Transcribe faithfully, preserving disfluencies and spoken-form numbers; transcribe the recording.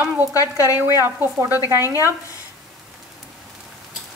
हम वो कट करे हुए आपको फ़ोटो दिखाएंगे। हम।